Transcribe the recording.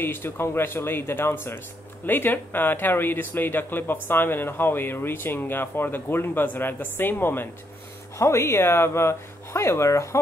To congratulate the dancers. Later, Terry displayed a clip of Simon and Howie reaching for the golden buzzer at the same moment. However,